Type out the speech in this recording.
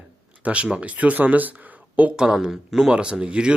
taşımak istiyorsanız o kanalın numarasını giriyorsunuz.